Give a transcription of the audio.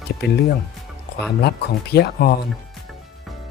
จะเป็นเรื่องความลับของเพี้ยอ่อน